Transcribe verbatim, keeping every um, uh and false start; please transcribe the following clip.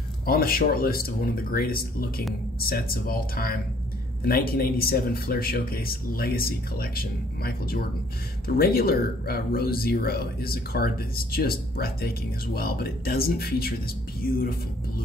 On the short list of one of the greatest looking sets of all time, the nineteen ninety-seven Fleer Showcase Legacy Collection, Michael Jordan. The regular uh, Row Zero is a card that's just breathtaking as well, but it doesn't feature this beautiful blue.